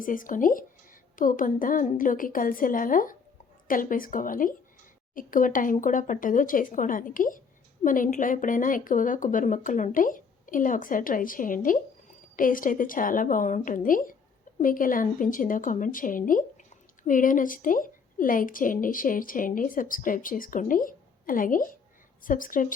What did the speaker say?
వేసేసుకొని పోపు అంతా అందులోకి కలిసేలాగా కలిపేసుకోవాలి. ఎక్కువ టైం కూడా పట్టదు చేసుకోవడానికి. మన ఇంట్లో ఎప్పుడైనా ఎక్కువగా కొబ్బరి ముక్కలు ఉంటే ఇలా ఒకసారి ట్రై చేయండి. టేస్ట్ అయితే చాలా బాగుంటుంది. మీకు ఎలా అనిపించిందో కామెంట్ చేయండి. వీడియో నచ్చితే లైక్ చేయండి, షేర్ చేయండి, సబ్స్క్రైబ్ చేసుకోండి. అలాగే సబ్స్క్రైబ్.